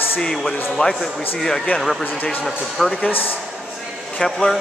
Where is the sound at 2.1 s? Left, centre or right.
Left.